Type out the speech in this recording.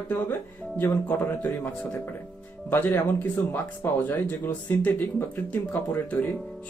রাখতে হবে, যেমন কটনের তৈরি মাস্ক হতে পারে। বাজারে এমন কিছু মাস্ক পাওয়া যায় যেগুলো সিনথেটিক বা কৃত্রিম কাপড়ের তৈরি।